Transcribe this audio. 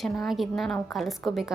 ಚೆನ್ನಾಗಿ ಇದನ್ನ ನಾವು ಕಲಿಸ್ಕೋಬೇಕಾಗುತ್ತೆ.